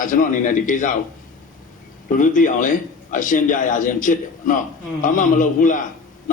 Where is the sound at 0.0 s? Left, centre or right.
Left.